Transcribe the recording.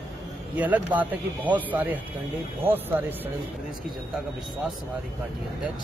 ये अलग बात है कि बहुत सारे हथकंडे, बहुत सारे षड्यंत्र, प्रदेश की जनता का विश्वास समाजवादी पार्टी अध्यक्ष।